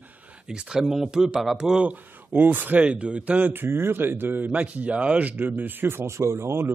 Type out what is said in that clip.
Extrêmement peu par rapport aux frais de teinture et de maquillage de M. François Hollande, le